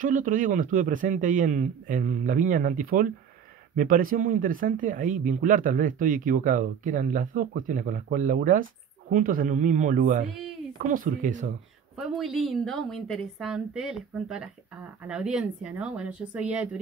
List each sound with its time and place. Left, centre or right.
0.0 s speech: right
12.0 s a woman's voice: centre